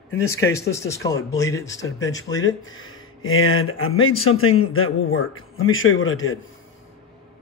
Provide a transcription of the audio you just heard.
In this case, let's just call it bleed it instead of bench bleed it. And I made something that will work. Let me show you what I did.